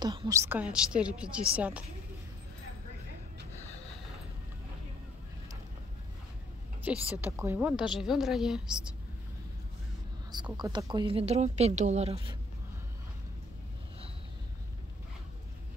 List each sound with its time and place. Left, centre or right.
0.0 s speech: centre
6.8 s speech: centre
10.3 s speech: centre